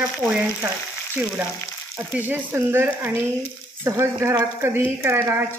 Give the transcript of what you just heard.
पोह्यांचा चिवडा अतिशय सुंदर आणि सहज घरात कधीही करायला.